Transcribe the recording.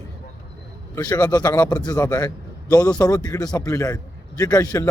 प्रेक्षकांचा चांगला प्रतिसाद आहे. जवळजवळ सर्व तिकिटे संपलेली आहेत. जे काही शिल्लक.